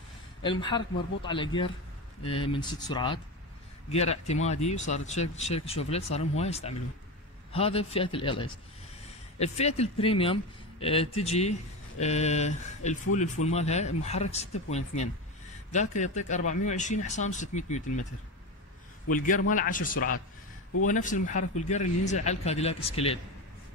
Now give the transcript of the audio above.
المحرك مربوط على جير من ست سرعات، جير اعتمادي، وصارت شركة شوفرليت صاروا هواي يستعملوه. هذا فئة LS. فئة ال premium تجي ال full مالها محرك 6.2، ذاك يعطيك 420 حصان و600 نيوتن متر، والجير ماله 10 سرعات. هو نفس المحرك والجير اللي ينزل على الكاديلاك اسكاليد.